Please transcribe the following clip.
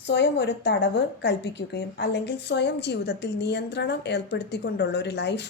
സ്വയം ഒരു തടവ് കൽപ്പിക്കുകയും അല്ലെങ്കിൽ സ്വയം ജീവിതത്തിൽ നിയന്ത്രണം ഏർപ്പെടുത്തിക്കൊണ്ടുള്ള ഒരു ലൈഫ്.